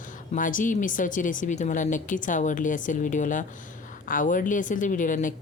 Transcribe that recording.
माझी ही मिसळची रेसिपी तुम्हाला नक्कीच आवडली असेल. व्हिडिओला आवडली असेल तर व्हिडिओला नक्की.